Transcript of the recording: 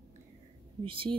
We see.